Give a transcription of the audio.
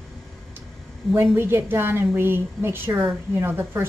When we get done and we make sure, you know, the first